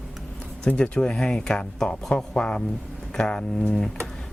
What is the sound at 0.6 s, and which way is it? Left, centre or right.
Speech, centre.